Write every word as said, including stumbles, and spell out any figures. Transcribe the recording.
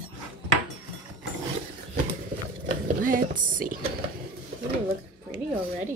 Let's see. Ooh, it looks pretty already.